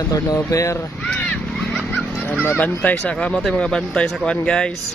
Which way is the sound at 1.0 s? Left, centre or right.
Left.